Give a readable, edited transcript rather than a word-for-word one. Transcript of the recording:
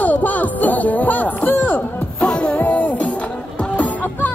박수, 박수!